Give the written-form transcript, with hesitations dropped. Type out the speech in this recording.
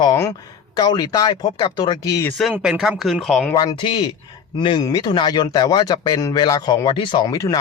ของเกาหลีใต้พบกับตุรกี ซึ่งเป็นค่ำคืนของวันที่ 1 มิถุนายน แต่ว่าจะเป็นเวลาของวันที่ 2 มิถุนายน